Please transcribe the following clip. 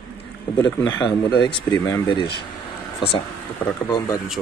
وبالك منحاهم ولا exprès، ما علاباليش. Façon دوك نركبها ومن بعد نشوف.